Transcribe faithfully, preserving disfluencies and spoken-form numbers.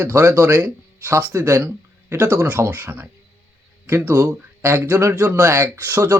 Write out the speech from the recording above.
ধরে ধরে শাস্তি দেন, এটা তো কোনো সমস্যা নাই। কিন্তু একজনের জন্য একশো জন।